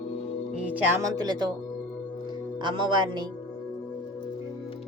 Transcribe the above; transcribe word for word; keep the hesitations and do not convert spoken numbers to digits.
ఈ చామంతులతో అమ్మవారిని.